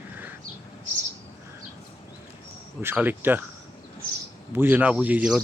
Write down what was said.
ওই শালিকটা বুঝে না বুঝে যে।